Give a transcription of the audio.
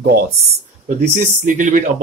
Gauss. So this is little bit about.